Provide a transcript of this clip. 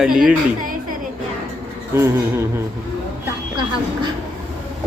Idli. Sir येते. हम्म, हम्म, हम्म, हम्म. हपका हपका.